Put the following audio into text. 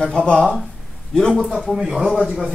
잘 봐봐. 이런 거 딱 보면 여러 가지가.